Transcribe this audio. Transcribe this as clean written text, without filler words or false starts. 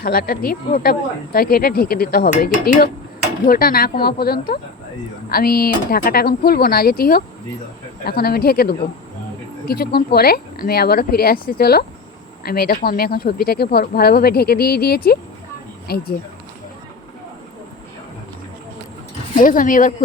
থালাটা দিয়ে পুরোটা তরকারিটা ঢেকে দিতে হবে। যেটি হোক ঝোলটা না কমা পর্যন্ত আমি ঢাকাটা এখন খুলবো না, যেটি হোক এখন আমি ঢেকে দেবো। কিছুক্ষণ পরে আমি আবারও ফিরে আসছি। চলো, আমি দেখো আমি এখন সবজিটাকে ভালোভাবে ঢেকে দিয়ে দিয়েছি। এই যে এই আমি এবার।